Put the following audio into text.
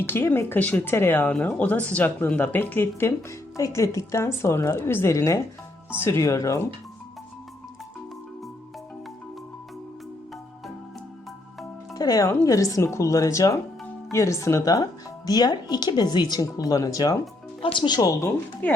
2 yemek kaşığı tereyağını oda sıcaklığında beklettim. Beklettikten sonra üzerine sürüyorum. Tereyağının yarısını kullanacağım. Yarısını da diğer iki beze için kullanacağım. Açmış olduğum diğer